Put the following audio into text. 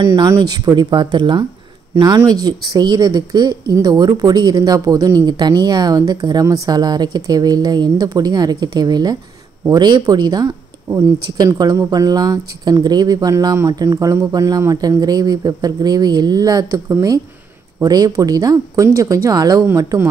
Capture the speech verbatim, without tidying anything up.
Non veg பொடி பார்த்துடலாம். Non veg செய்கிறதுக்கு இந்த ஒரு பொடி இருந்தால் போதும். நீங்கள் தனியாக வந்து கரம் மசாலா அரைக்க தேவையில்லை, எந்த பொடியும் அரைக்க தேவையில்லை. ஒரே பொடி தான். சிக்கன் குழம்பு பண்ணலாம், சிக்கன் கிரேவி பண்ணலாம், மட்டன் குழம்பு பண்ணலாம், mutton gravy, pepper gravy எல்லாத்துக்குமே ஒரே பொடி தான். கொஞ்சம் கொஞ்சம் அளவு மட்டும்.